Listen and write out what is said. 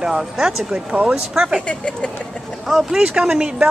Dog. That's a good pose. Perfect. Oh, please come and meet Bella.